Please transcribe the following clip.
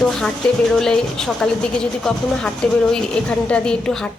তো হাঁটতে বেরোলে সকালের দিকে যদি কখনো হাঁটতে বেরোই, এখানটা দিয়ে একটু হাঁটতে।